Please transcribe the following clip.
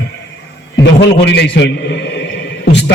দখল করি লাইছইন।